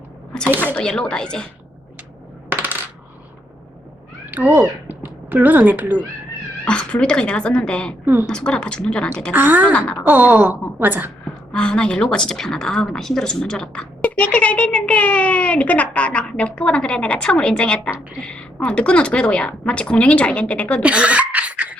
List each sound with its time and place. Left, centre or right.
0.6 s speech: centre
2.5 s coin: right
4.3 s speech: right
6.7 s speech: centre
8.0 s speech: right
8.3 s speech: centre
9.3 s a woman's voice: right
9.7 s a woman's voice: centre
10.1 s a woman's voice: right
11.5 s a woman's voice: centre
20.8 s cough: centre